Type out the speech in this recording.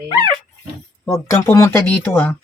Huwag kang pumunta dito, ha.